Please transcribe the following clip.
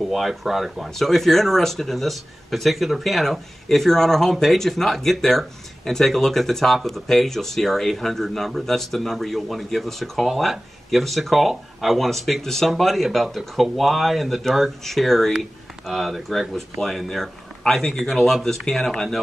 Kawai product line. So if you're interested in this particular piano, if you're on our homepage, if not, get there and take a look at the top of the page. You'll see our 800 number. That's the number you'll want to give us a call at. Give us a call. I want to speak to somebody about the Kawai and the Dark Cherry that Greg was playing there. I think you're going to love this piano. I know.